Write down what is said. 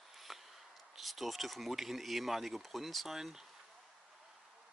Das dürfte vermutlich ein ehemaliger Brunnen sein.